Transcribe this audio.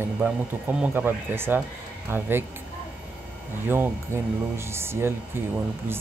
Nou pral montre w kòman w kapab fè sa avèk yon grenn lojisyèl ke OnePlus.